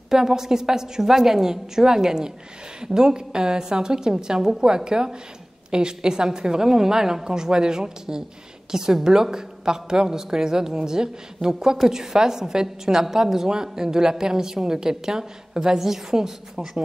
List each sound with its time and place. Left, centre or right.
0.1 s a woman's voice: centre